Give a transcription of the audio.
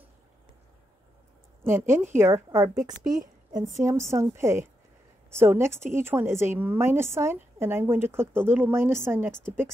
And in here are Bixby and Samsung Pay. So next to each one is a minus sign, and I'm going to click the little minus sign next to Bixby.